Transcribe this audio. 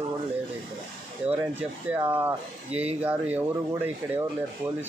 కూడా లేడు ఇక్కడ. ఎవరైనా చెప్తే ఆ జేఈ గారు ఎవరు కూడా ఇక్కడ ఎవరు లేరు. పోలీసు.